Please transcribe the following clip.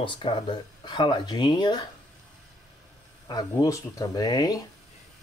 Mostarda raladinha, a gosto também.